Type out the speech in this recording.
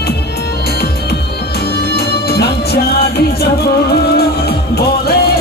Nang chari jabo.